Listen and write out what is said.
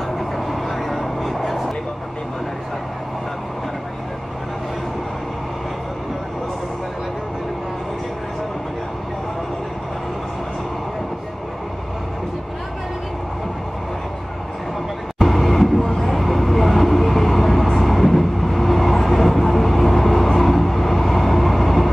Buang air kedua lebih dari batas. Atau.